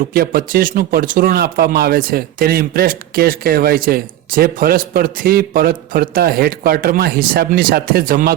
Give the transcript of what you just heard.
રૂપિયા 25નું પરચુરણ આપવામાં આવે છે. તેને ઇમ્પ્રેસ્ટ કેશ કહેવાય છે, જે ફરજ પરથી પરત ફરતા હેડક્વાર્ટરમાં હિસાબની સાથે જમા.